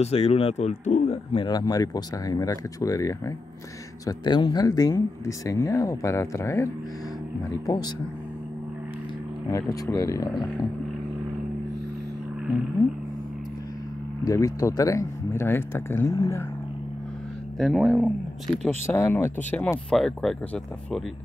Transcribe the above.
Seguir una tortuga. Mira las mariposas ahí, mira qué chulería, ¿eh? So, este es un jardín diseñado para atraer mariposas. Mira qué chulería, ¿verdad? Ya he visto tres. Mira esta, qué linda. De nuevo, un sitio sano. Estos se llaman firecrackers, estas floritas.